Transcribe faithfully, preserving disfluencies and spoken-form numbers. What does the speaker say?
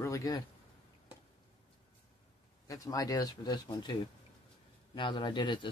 Really good. Got some ideas for this one too. Now that I did it this